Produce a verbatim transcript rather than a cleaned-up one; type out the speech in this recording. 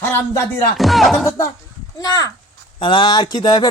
হারাম দাদিরা না। না। আর কি দেয়।